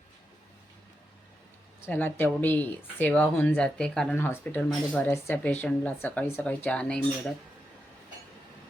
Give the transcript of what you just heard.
चला, तेवढी सेवा होऊन जाते, कारण हॉस्पिटलमध्ये बऱ्याचशा पेशंटला सकाळी सकाळी चहा नाही मिळत.